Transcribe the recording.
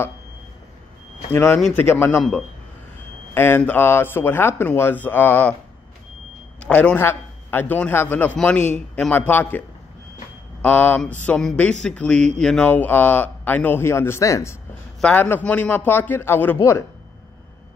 You know what I mean? To get my number. And so what happened was I don't have enough money in my pocket. So basically, I know he understands. If I had enough money in my pocket, I would have bought it.